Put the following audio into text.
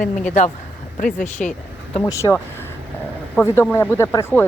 Він мені дав прізвище, тому що повідомлення буде приходити.